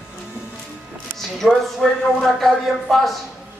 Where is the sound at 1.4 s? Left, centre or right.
Centre.